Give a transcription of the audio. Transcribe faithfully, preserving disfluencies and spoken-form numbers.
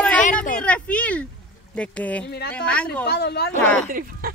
Mi refil. ¿De qué? De mango. Ah.